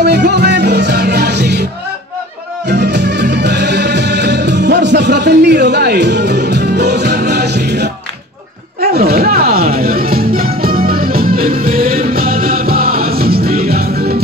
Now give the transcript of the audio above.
Come? Forza fratellino, dai! E allora, dai!